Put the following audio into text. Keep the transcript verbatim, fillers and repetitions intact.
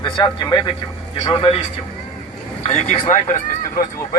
Десятки медиків і журналістів, яких снайпери спецпідрозділу.